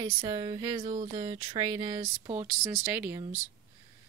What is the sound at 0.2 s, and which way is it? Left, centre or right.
Speech, centre.